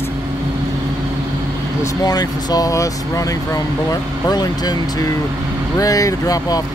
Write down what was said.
This morning saw us running from Burlington to Gray to drop off the